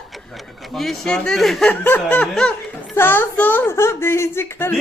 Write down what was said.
Bir dakika, kafam şu an Yeşilde karıştı bir saniye. Sağ sol deyince karıştı.